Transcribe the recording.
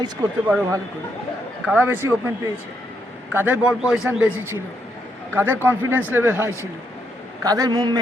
করতে পারো ভালো করে, কারা বেশি ওপেন পেয়েছে, কাদের বল পজিশন বেশি ছিল, কাদের confidence level high ছিল, কাদের মুভমেন্ট।